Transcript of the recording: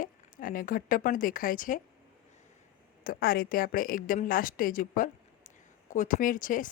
અને ઘટ્ટ પણ દેખાય છે. તો આ રીતે આપણે એકદમ લાસ્ટ સ્ટેજ ઉપર કોથમીર છે.